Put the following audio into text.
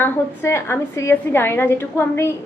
হচ্ছে আমি সিরিয়াসলি জানি না। যেটুকু আমি